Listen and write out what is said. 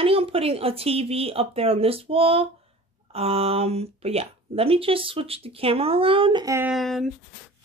Planning on putting a TV up there on this wall. But yeah, let me just switch the camera around and.